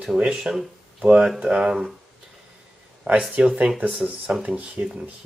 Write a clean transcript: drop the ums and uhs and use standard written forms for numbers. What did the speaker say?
Intuition, but I still think this is something hidden.